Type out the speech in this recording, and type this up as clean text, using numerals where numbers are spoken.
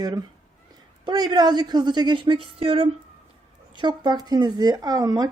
Burayı birazcık hızlıca geçmek istiyorum. Çok vaktinizi almak.